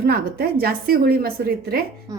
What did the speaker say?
ಆಗುತ್ತೆ. ಜಾಸ್ತಿ ಹುಳಿ ಮೊಸರು ಇದ್ರೆ.